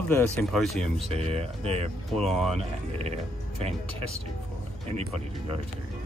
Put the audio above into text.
The symposiums, they're full on and they're fantastic for anybody to go to.